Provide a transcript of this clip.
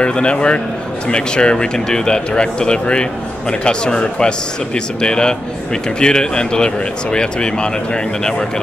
The network to make sure we can do that direct delivery. When a customer requests a piece of data, we compute it and deliver it. So we have to be monitoring the network at